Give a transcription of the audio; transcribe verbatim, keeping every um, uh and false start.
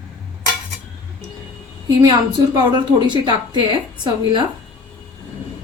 ही मी आमचूर powder थोडीशी टाकते आहे चवीला.